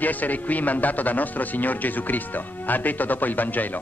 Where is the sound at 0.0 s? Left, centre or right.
Left.